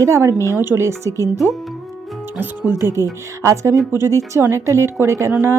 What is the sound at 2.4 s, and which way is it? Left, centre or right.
A woman's voice, right.